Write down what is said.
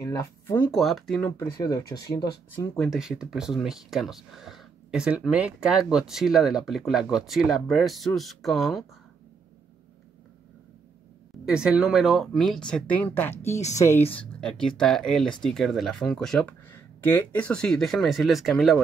En la Funko App tiene un precio de 857 pesos mexicanos. Es el Mechagodzilla de la película Godzilla vs. Kong. Es el número 1076. Aquí está el sticker de la Funko Shop. Que eso sí, déjenme decirles que a mí la